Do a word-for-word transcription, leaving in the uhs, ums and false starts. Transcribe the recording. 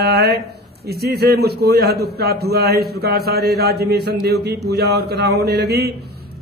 है, इसी से मुझको यह दुख प्राप्त हुआ है। इस प्रकार सारे राज्य में शनिदेव की पूजा और कथा होने लगी।